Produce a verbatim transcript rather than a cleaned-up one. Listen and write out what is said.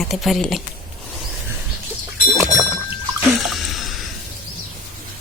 હાથે ભરી લઈ.